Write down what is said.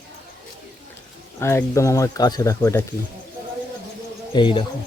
আর একদম আমার কাছে দেখো এটা কি, এই দেখো।